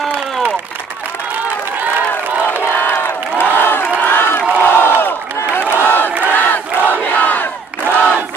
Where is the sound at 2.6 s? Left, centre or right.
Left.